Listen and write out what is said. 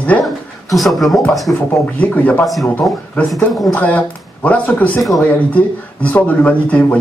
Tout simplement parce qu'il ne faut pas oublier qu'il n'y a pas si longtemps, ben c'était le contraire. Voilà ce que c'est qu'en réalité l'histoire de l'humanité.